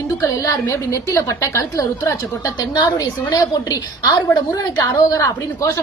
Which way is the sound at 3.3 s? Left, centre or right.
Left.